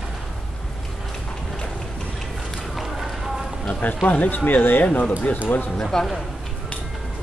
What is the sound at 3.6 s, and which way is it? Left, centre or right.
Speech, left.